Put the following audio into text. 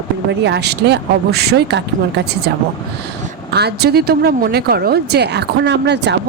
বাপের বাড়ি আসলে অবশ্যই কাকিমার কাছে যাব। আজ যদি তোমরা মনে করো যে এখন আমরা যাব।